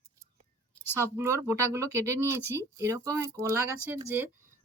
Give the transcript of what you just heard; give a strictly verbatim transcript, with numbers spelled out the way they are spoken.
সবগুলোর বোটাগুলো কেটে নিয়েছি। এরকম কলা গাছের যে